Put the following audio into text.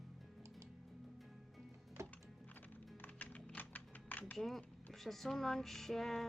Przesunąć się.